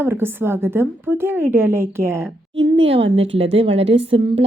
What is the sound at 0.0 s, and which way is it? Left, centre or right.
A woman's voice, centre.